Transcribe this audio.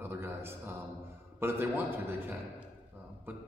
Other guys. But if they want to, they can. But